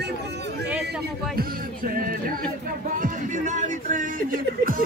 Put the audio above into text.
Этому богине.